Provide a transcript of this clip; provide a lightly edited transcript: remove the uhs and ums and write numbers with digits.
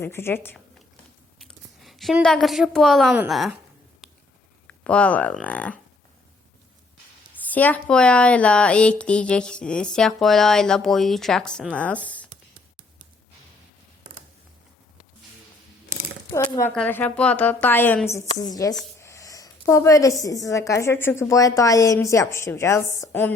Gözükecek. Şimdi arkadaşlar bu alanı siyah boyayla ekleyeceksiniz. Siyah boyayla boyayacaksınız. Gördünüz mü arkadaşlar, bu arada dairemizi çizeceğiz. Bu böyle çizeceğiz arkadaşlar. Çünkü boya dairemizi yapıştıracağız.